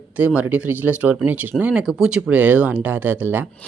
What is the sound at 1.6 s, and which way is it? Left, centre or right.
Speech, centre.